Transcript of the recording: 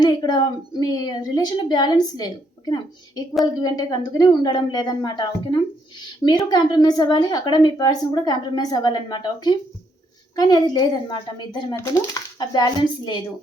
ఇక్కడ మీ రిలేషన్లో బ్యాలెన్స్ లేదు. ఓకేనా? Equal give and take అందుకనే ఉండడం లేదనమాట. ఓకేనా? మీరు కాంప్రమైజ్ అవ్వాలి, అక్కడ మీ పర్సన్ కూడా కాంప్రమైజ్ అవ్వాలన్నమాట. ఓకే, కానీ అది లేదనమాట. మీ ఇద్దరి మధ్యలో ఆ బ్యాలెన్స్ లేదు.